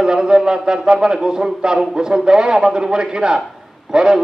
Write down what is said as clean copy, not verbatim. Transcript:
জানাজা, তার মানে গোসল, তার গোসল দেওয়াও আমাদের উপরে কিনা ফরজ।